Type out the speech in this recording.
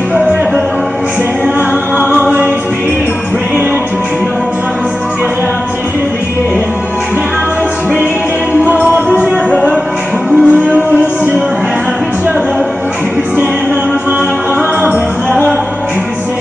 Forever. Said I'll always be your friend. Took an oath I would stick it out till the end. Now it's raining more than ever. We'll still have each other. You can stand under my umbrella. You can stand.